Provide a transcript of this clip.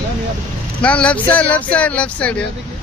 Ma'am left side, left side, left side.